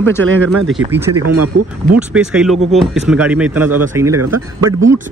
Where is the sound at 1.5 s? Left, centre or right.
Right.